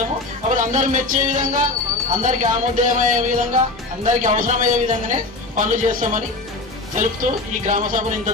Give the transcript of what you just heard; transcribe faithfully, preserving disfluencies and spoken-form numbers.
కాబట్టి అందరూ మెచ్చే విధంగా, అందరికీ ఆమోదమయ్యే విధంగా, అందరికీ అవసరమయ్యే విధంగానే పనులు చేస్తామని తెలుపుతూ ఈ గ్రామ సభను ఇంత.